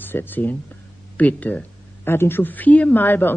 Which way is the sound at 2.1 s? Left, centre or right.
Left.